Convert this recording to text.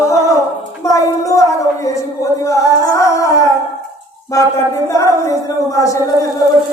మా ఇల్లు ఆగం చేసి పోతివా, మా తండ్రి ప్రాణం చేసినావు, మా చెల్లె.